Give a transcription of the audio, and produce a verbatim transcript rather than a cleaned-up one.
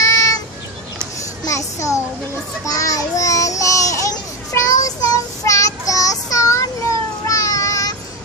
My soul is spiraling, frozen fractures on the rise.